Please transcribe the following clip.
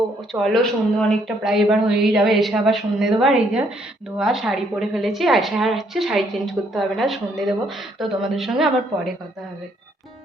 চলো সন্ধে অনেকটা প্রায় এবার হয়েই যাবে, এসে আবার সন্ধে দেবো। আর এই যে ধোয়া শাড়ি পরে ফেলেছি, এসে আর হচ্ছে শাড়ি চেঞ্জ করতে হবে না, সন্ধে দেবো। তো তোমাদের সঙ্গে আবার পরে কথা হবে।